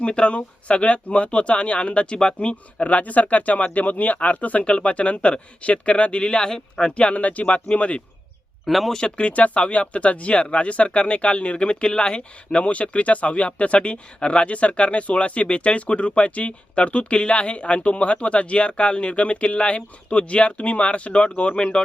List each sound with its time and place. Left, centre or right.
0.0 s speech: left
4.6 s speech: left
8.6 s speech: centre
8.9 s speech: left
9.1 s speech: left